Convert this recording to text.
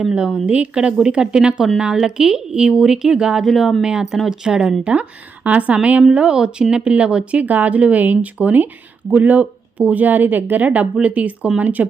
లో ఉంది. ఇక్కడ గుడి కట్టిన కొన్నాళ్ళకి ఈ ఊరికి గాజులు అమ్మే అతను వచ్చాడంట. ఆ సమయంలో ఓ చిన్న పిల్ల వచ్చి గాజులు వేయించుకొని గుళ్ళో పూజారి దగ్గర డబ్బులు తీసుకోమని.